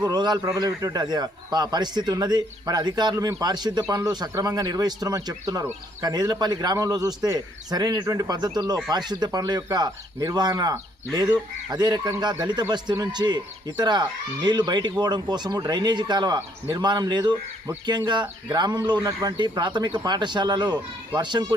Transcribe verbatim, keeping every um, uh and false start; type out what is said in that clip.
రోగాలు ప్రబలేటువంటి అది ప- పరిస్థితి ఉన్నది. మరి అధికారులు మేము పారిశుద్ధ్య పనులు సక్రమంగా నిర్వహిస్తున్నామని చెప్తున్నారు. కానీ నేదులపల్లి గ్రామంలో చూస్తే సరైనటువంటి పద్ధతుల్లో పారిశుద్ధ్య పనుల యొక్క నిర్వహణ లేదు. అదే రకంగా దళిత బస్తీ నుంచి ఇతర నీళ్లు బయటికి పోవడం కోసము డ్రైనేజీ కాలువ నిర్మాణం లేదు. ముఖ్యంగా గ్రామంలో ఉన్నటువంటి ప్రాథమిక పాఠశాలలో వర్షం.